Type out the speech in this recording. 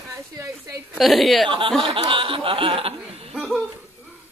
Yeah.